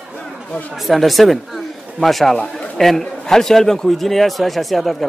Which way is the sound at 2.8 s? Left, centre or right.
Centre.